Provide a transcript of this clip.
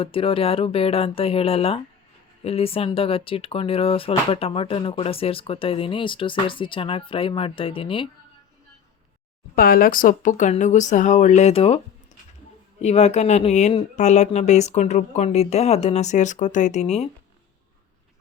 ಗೊತ್ತಿರೋರು ಯಾರೂ ಬೇಡ ಅಂತ ಹೇಳಲ್ಲ. ಇಲ್ಲಿ ಸಣ್ಣದಾಗಿ ಹಚ್ಚಿಟ್ಕೊಂಡಿರೋ ಸ್ವಲ್ಪ ಟೊಮೊಟೊನು ಕೂಡ ಸೇರಿಸ್ಕೊತಾ ಇದ್ದೀನಿ. ಇಷ್ಟು ಸೇರಿಸಿ ಚೆನ್ನಾಗಿ ಫ್ರೈ ಮಾಡ್ತಾಯಿದ್ದೀನಿ. ಪಾಲಕ್ ಸೊಪ್ಪು ಕಣ್ಣಿಗೂ ಸಹ ಒಳ್ಳೆಯದು. ಇವಾಗ ನಾನು ಏನು ಪಾಲಕ್ನ ಬೇಯಿಸ್ಕೊಂಡು ರುಬ್ಕೊಂಡಿದ್ದೆ ಅದನ್ನು ಸೇರಿಸ್ಕೊತಾ ಇದ್ದೀನಿ.